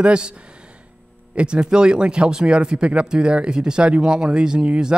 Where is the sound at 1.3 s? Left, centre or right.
Right.